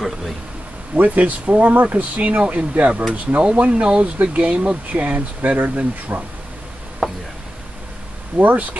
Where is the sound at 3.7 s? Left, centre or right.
Right.